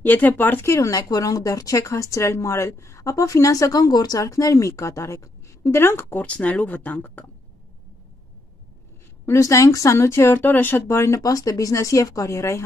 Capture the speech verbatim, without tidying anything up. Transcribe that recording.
Եթե պարտքեր ունեք, որոնք դեռ չեք հասցրել մարել, ապա ֆինանսական գործարքներ մի կատարեք։ Դրանք կորցնելու վտանգ կա։ Լուսնային քսանութերորդ օրը շատ բարենպաստ է բիզնեսի և կարիերայի։